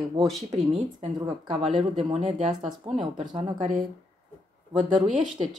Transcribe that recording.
O și primiți, pentru că Cavalerul de Monede asta spune, o persoană care vă dăruiește.